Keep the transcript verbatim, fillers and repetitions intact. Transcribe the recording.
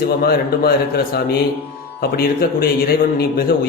சிவமா ரெண்டுமா இருக்கிற சாமி. அப்படி இருக்கக்கூடிய இறைவன் நீ மிக.